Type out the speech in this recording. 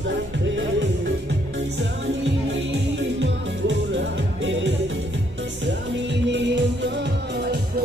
Să-mi inima curate, să-mi inima.